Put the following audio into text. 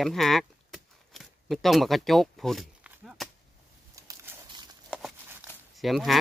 ยมหัก มันต้องมากระจกพุ่น เสียมหัก